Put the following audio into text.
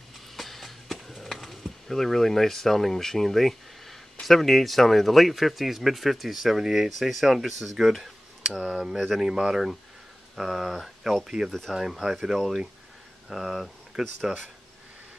Really, really nice sounding machine. They 78 sounding, the late 50s, mid 50s 78s, they sound just as good as any modern LP of the time, high fidelity. Good stuff.